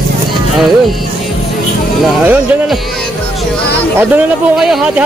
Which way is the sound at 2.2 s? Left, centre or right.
Centre.